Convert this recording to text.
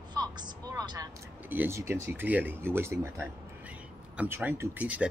Fox or otter. As you can see clearly, you're wasting my time. I'm trying to teach that.